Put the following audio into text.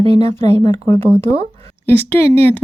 ರವೆನ ಫ್ರೈ ಮಾಡ್ಕೊಳ್ಬೋದು. ಎಷ್ಟು ಎಣ್ಣೆ ಅಥವಾ.